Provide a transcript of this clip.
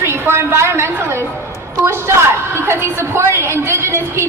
For environmentalists who was shot because he supported indigenous people.